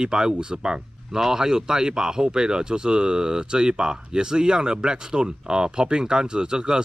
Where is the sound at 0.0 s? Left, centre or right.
Centre.